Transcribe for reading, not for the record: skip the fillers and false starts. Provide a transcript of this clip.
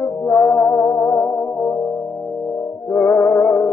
Veac. Că.